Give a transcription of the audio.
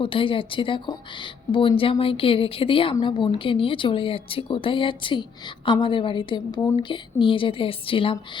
কোথায় যাচ্ছি দেখো, বোন জামাইকে রেখে দিয়ে আমরা বোনকে নিয়ে চলে যাচ্ছি। কোথায় যাচ্ছি? আমাদের বাড়িতে বোনকে নিয়ে যেতে এসেছিলাম।